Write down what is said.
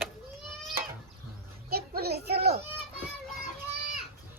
એક ચલો.